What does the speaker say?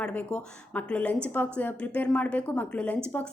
ಮಾಡಬೇಕು, ಮಕ್ಕಳು lunch box prepare ಮಾಡಬೇಕು, ಮಕ್ಕಳು ಲಂಚ್ ಬಾಕ್ಸ್.